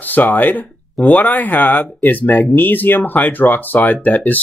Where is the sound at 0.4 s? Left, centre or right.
Left.